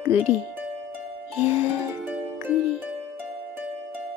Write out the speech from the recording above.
くり、ゆっくり。